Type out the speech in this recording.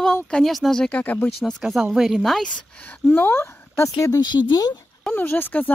Конечно же, как обычно, сказал very nice, но на следующий день он уже сказал.